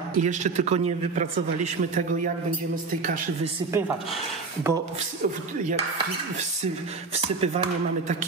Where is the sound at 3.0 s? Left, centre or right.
Right.